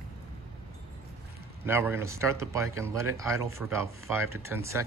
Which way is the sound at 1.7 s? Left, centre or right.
Centre.